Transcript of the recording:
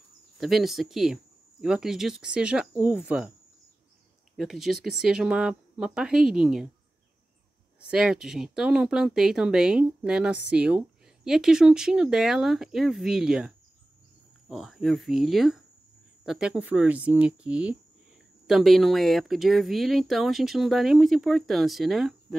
Tá vendo isso aqui? Eu acredito que seja uva. Eu acredito que seja uma parreirinha. Certo, gente? Então, não plantei também, né? Nasceu. E aqui juntinho dela, ervilha. Ó, ervilha. Tá até com florzinha aqui. Também não é época de ervilha, então a gente não dá nem muita importância, né?